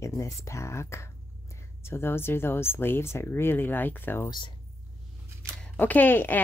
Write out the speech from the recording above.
In this pack. So those are those leaves. I really like those. Okay,